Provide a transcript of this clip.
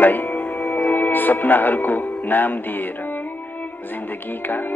सपनाहरूको नाम दिएर जिन्दगीका।